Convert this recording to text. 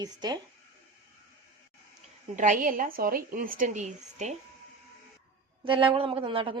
East, dry അല്ല, sorry, instant east. ഇതെല്ലാം കൂടെ നമുക്ക് നന്നായിട്ടൊന്ന്